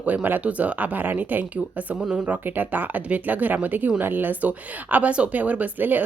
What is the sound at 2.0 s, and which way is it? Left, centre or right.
Speech, centre.